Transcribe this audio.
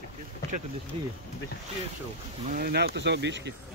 40 10 Rijkstrook. Nee, nou, het is al een beetje.